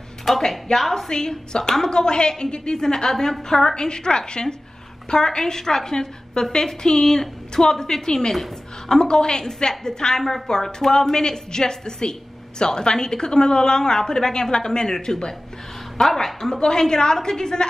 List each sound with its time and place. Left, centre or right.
0.3 s speech: centre
0.8 s a woman's voice: centre
10.2 s a woman's voice: centre
10.5 s a woman's voice: centre